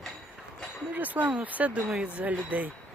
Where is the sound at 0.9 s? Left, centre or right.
Right.